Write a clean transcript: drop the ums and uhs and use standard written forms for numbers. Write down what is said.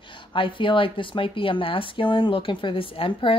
I feel like this might be a masculine looking for this Empress.